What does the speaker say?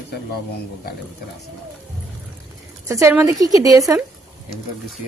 লবঙ্গ গালের ভিতরে আছে। চাচা, এর মধ্যে কি কি দিয়েছেন? এর ভিতর দিছি।